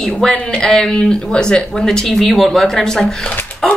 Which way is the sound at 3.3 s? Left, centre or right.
Left.